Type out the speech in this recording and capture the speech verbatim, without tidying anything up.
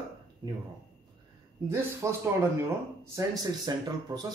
Neuron. This first order neuron sends its central process.